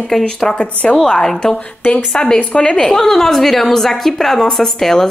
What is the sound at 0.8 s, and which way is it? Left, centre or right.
Speech, left.